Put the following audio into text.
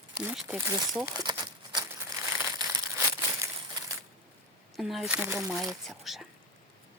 Бачите, як засох. Навіть не вламається вже.